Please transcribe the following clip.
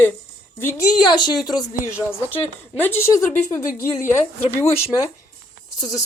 Wigilia się jutro zbliża. Znaczy, my dzisiaj zrobiliśmy Wigilię, zrobiłyśmy, w cudzysłowie.